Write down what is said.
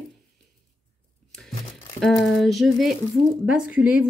Je vais vous basculer.